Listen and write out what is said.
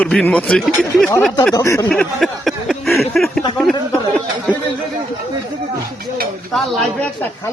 মন্ত্রী। তার লাইফে একটা।